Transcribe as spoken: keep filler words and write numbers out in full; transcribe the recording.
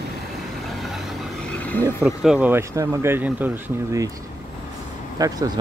И фруктово-овощной магазин тоже снизу есть. Так что